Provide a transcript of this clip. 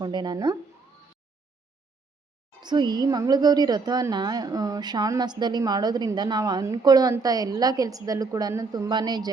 ನಾನು. ಸೊ ಈ ಮಂಗಳಗೌರಿ ವ್ರತವನ್ನು ಶ್ರಾವಣ ಮಾಸದಲ್ಲಿ ಮಾಡೋದ್ರಿಂದ ನಾವು ಅಂದ್ಕೊಳ್ಳುವಂಥ ಎಲ್ಲ ಕೆಲಸದಲ್ಲೂ ಕೂಡ ತುಂಬಾ.